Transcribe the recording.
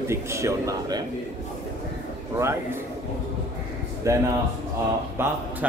Dictionary, right? Then back.